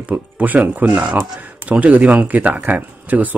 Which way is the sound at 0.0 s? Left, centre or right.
Right.